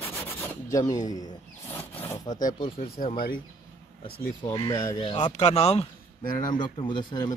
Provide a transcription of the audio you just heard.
जमी हुई है और फतेहपुर फिर से हमारी असली फॉर्म में आ गया। आपका नाम? मेरा नाम डॉक्टर मुदस्सर अहमद।